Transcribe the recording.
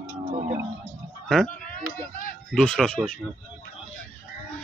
हैं? दूसरा सुआ सूना।